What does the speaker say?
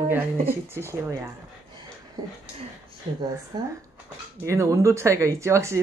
기다리는 시치 시오야. 시오도 왔어? 얘는 온도 차이가 있지 확실히.